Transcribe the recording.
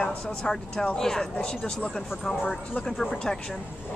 So it's hard to tell because she's just looking for comfort, she's looking for protection.